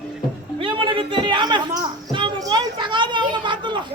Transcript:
வீமனுக்கு தெரியாம நாம போய் சகாதேவனை பார்த்துடலாம்.